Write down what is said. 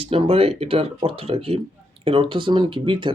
নম্বরে এটার অর্থটা কি? এর অর্থ হচ্ছে মানে কি বৃথা।